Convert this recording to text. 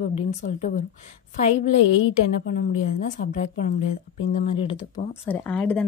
அப்படின்னு சொல்லிட்டு வரும். 5ல் 8 என்ன பண்ண முடியாதுன்னா சப்ட்ராக்ட் பண்ண முடியாது. அப்போ இந்த மாதிரி எடுத்துப்போம். சரி, ஆட் தான்.